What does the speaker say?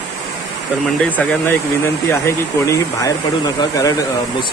तर मंडळी, सगळ्यांना एक विनंती आहे की कोणीही बाहेर पडू नका, कारण.